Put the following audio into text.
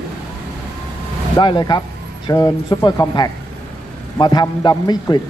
ได้เลยครับ เชิญ super compact มาทำ dummy grid.